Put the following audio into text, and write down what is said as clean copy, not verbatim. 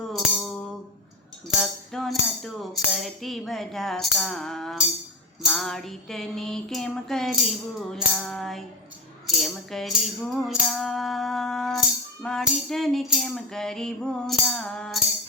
ભક્તોના તો કરતી બધા કામ, માડી તને કેમ કરી ભૂલાય, કેમ કરી ભૂલાય, માડી તને કેમ કરી ભૂલાય.